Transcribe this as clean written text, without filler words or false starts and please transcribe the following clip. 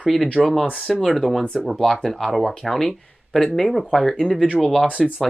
Created drone laws similar to the ones that were blocked in Ottawa County, but it may require individual lawsuits like